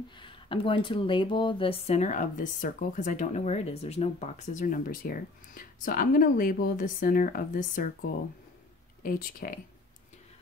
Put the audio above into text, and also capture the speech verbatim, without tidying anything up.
I'm going to label the center of this circle because I don't know where it is. There's no boxes or numbers here. So I'm going to label the center of this circle H K.